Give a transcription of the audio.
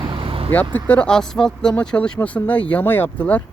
Yaptıkları asfaltlama çalışmasında yama yaptılar.